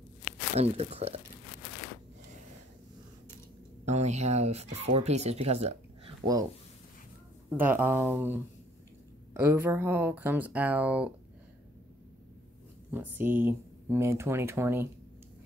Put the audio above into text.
Underclip. I only have the 4 pieces because the overhaul comes out, let's see, mid-2020.